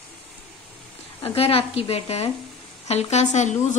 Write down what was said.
अगर आपकी बैटर हल्का सा लूज